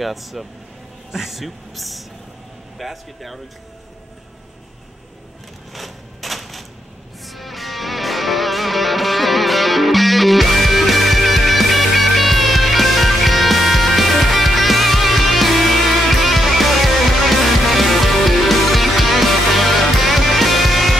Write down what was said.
Got some soups. Basket down and.